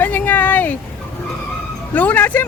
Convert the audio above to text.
เป็นยังไง รู้แล้วใช่